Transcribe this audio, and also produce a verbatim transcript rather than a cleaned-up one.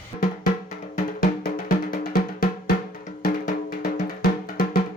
(no speech)